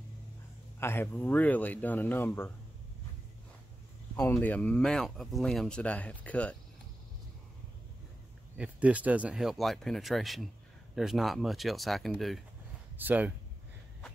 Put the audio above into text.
I have really done a number on the amount of limbs that I have cut. If this doesn't help light penetration, there's not much else I can do. So